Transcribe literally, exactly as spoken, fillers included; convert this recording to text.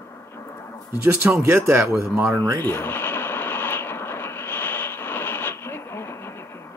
You just don't get that with a modern radio.